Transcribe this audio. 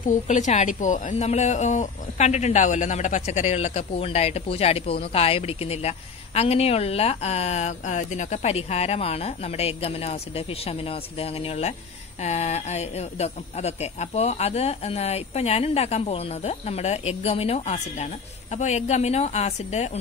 പൂക്കൾ നമ്മൾ കണ്ടിട്ടുണ്ടാവുമല്ലോ, നമ്മുടെ പച്ചക്കറികളിലൊക്കെ പൂവുണ്ടായിട്ട് പൂ ചാടിപ്പോകുന്നു, കായ പിടിക്കുന്നില്ല. അങ്ങനെയുള്ള ഇതിനൊക്കെ പരിഹാരമാണ് നമ്മുടെ egg amino acid, fish amino acid, അങ്ങനെയുള്ള അതൊക്കെ. അപ്പോൾ അത് ഇപ്പം ഞാൻ ഉണ്ടാക്കാൻ പോകുന്നത് നമ്മുടെ എഗ് അമിനോ ആസിഡാണ്. അപ്പോൾ egg amino acid.